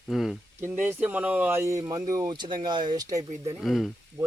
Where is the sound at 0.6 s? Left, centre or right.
Right.